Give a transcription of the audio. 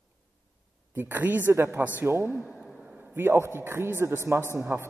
Die Krise der Passion wie auch die Krise des massenhaften